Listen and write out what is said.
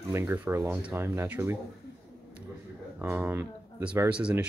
Linger for a long time naturally. This virus is initially